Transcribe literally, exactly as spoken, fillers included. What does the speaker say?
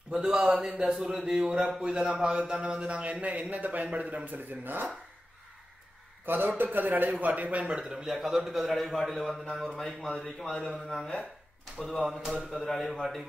பொதுவா வந்து இந்த சுருதி, உரப்பு இதெல்லாம் பார்க்கத்தானே வந்து நாங்க என்ன என்னத்தை பயன்படுத்துறோம்னு சொல்லி சொன்னா கதோட்டு கதிர் அலைவு காட்டியை பயன்படுத்துறோம் இல்லையா? கதோட்டு கதிர் அலைவு காட்டியில வந்து நாங்க ஒரு மைக் மாதிரி இருக்கும், அதுல வந்து நாங்க பொதுவா வந்து கதோட்டு கதிர் அலைவு காட்டி.